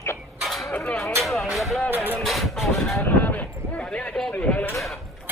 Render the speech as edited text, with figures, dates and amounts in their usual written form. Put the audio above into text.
รถหลวงยกเลิกเลยเรื่องนี้เอาไปข้ามเลยตอนนี้โชคอยู่ทางนั้นอ่ะ